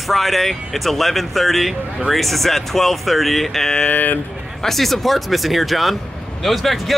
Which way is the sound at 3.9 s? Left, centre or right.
Left.